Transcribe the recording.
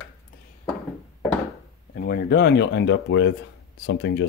And when you're done, you'll end up with something just